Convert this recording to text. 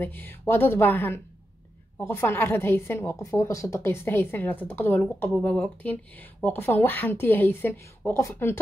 Waa dad baahan, waa qof aan arad haysan, waa qof wuxuu sadaqaysta haysan, ilaa sadaqada waa lagu qaboobaa, waa ogtiin. Waa qof aan wax hantiya haysan, waa qof cunto.